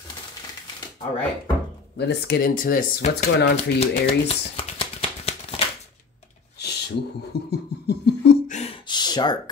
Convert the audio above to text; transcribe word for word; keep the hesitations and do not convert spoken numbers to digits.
All right, let us get into this. What's going on for you, Aries? Shark.